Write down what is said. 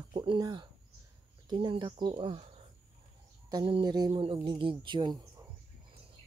Dako na. Pati nang dako ah. Tanom ni Raymond og ni Gideon.